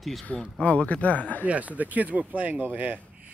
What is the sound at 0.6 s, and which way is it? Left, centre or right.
Speech, left.